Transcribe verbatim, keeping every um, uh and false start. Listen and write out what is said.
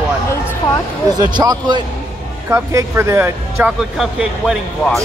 A chocolate. There's a chocolate cupcake for the chocolate cupcake wedding vlog.